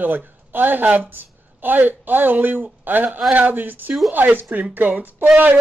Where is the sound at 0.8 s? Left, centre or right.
Right.